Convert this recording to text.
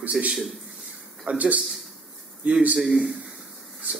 Inquisition. And just using